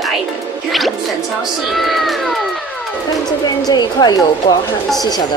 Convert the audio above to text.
爱的，看粉超细的。但这边这一块油光和细小的。